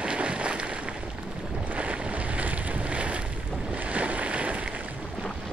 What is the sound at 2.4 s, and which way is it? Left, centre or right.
Boat, right.